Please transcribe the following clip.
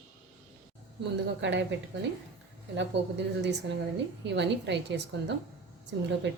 ముందుగా కడాయి పెట్టుకొని ఇలా పోపు దినుసులు తీసుకున్నాం కదండి, ఇవన్నీ ఫ్రై చేసుకుందాం. సిమ్లో.